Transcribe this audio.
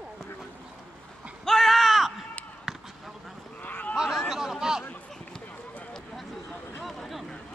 Moja!